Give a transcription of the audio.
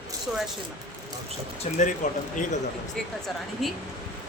1600ला. चंदेरी cotton 1000. 1000. आणि ही?